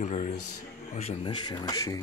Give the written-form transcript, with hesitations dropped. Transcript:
Is. Where's the mystery machine?